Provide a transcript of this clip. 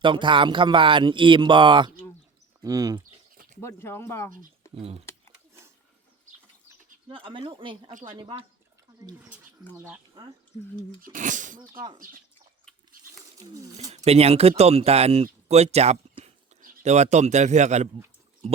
ต้องถามคำว่าอันอิ่มบ่ เบิ้ลสองบ่ เลือกเอาไหมลูกนี่ เอาตัวนี้บ่ มาละ มือกล้อง เป็นหยังคือต้มแต่อันก๋วยจั๊บ แต่ว่าต้มแต่ละเทื่อก็